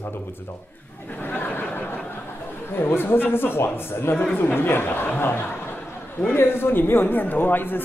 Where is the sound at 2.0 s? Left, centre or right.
Left.